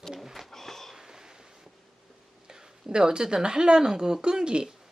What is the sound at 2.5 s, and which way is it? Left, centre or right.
Speech, centre.